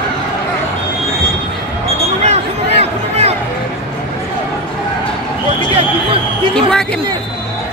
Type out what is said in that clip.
Come around, come around, come around. Work again, keep working, keep working.